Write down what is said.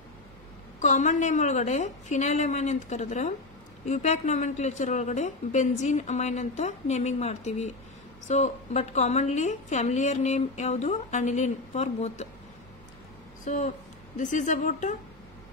Common name ಒಳಗಡೆ phenyl amine ಅಂತ ಕರೆದ್ರೆ, ಯುಪ್ಯಾಕ್ ನಾಮೆನ್ಕ್ಲೇಚರ್ ಒಳಗಡೆ ಬೆಂಜೀನ್ ಅಮೈನ್ ಅಂತ ನೇಮಿಂಗ್ ಮಾಡ್ತೀವಿ. So but commonly familiar name ಯಾವುದು? Aniline for both. So this is about.